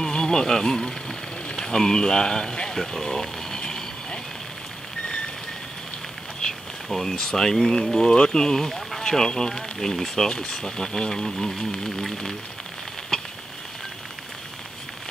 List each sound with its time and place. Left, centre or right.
0.0 s speech: centre
2.8 s vehicle: centre
6.4 s a sound: centre
6.9 s speech: centre
13.1 s sizzle: centre